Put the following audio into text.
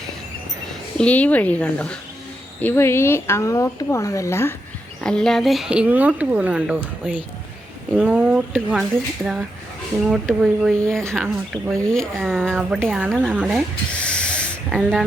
ഈ വഴി കണ്ടോ? ഈ വഴി അങ്ങോട്ട് പോണതല്ല, അല്ലാതെ ഇങ്ങോട്ട് പോകണ കണ്ടോ വഴി. ഇങ്ങോട്ട് പോണത് ഇതാ, ഇങ്ങോട്ട് പോയി പോയി അങ്ങോട്ട് പോയി. അവിടെയാണ് നമ്മുടെ എന്താണ്.